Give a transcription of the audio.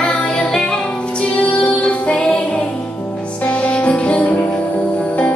Now you're left to face the gloom.